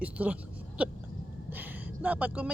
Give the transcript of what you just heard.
Straw. Dapat kung may